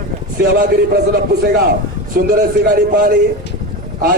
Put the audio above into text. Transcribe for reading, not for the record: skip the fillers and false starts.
सेवागिरी प्रसन्न पुसेगाव. सुंदर अशी गाडी पाहिली.